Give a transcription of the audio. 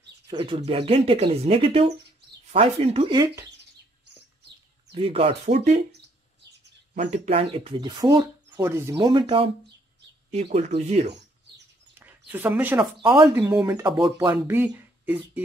So it will be again taken as negative. 5 into 8, we got 40. Multiplying it with the 4, 4 is the moment arm, equal to 0. So summation of all the moment about point B is